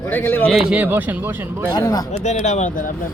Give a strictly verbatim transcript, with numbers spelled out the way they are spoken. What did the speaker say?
সে সে বসেন বসেন বসেন। দেন, এটা আমার দেন আপনার।